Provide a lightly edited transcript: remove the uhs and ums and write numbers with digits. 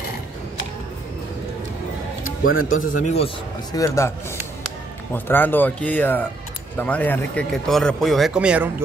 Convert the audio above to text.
Bueno, entonces amigos, así verdad, mostrando aquí a Damaris y Enrique que todo el repollo se comieron. Yo